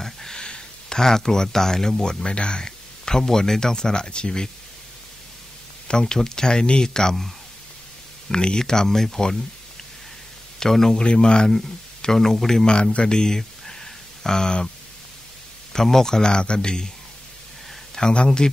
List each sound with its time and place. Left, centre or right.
0.0 s a sound: centre
0.4 s speech: centre
2.2 s speech: left
5.9 s speech: centre
8.3 s speech: centre
10.6 s speech: centre
11.1 s speech: left
11.4 s speech: centre
15.7 s speech: centre
17.9 s speech: left